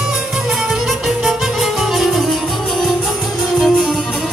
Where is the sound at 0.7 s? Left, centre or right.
Centre.